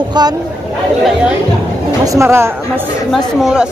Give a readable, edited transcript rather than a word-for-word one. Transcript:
Kan. Mas mura.